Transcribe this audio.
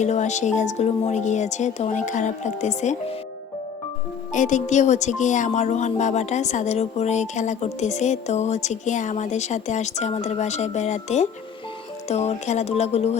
আর সেই গাছগুলো মরে গিয়েছে, তো অনেক খারাপ লাগতেছে। এদিক দিয়ে হচ্ছে গিয়ে আমার রোহান বাবাটা ছাদের উপরে খেলা করতেছে। তো হচ্ছে গিয়ে আমাদের সাথে আসছে আমাদের বাসায় বেড়াতে। তো ওর খেলাধুলাগুলো।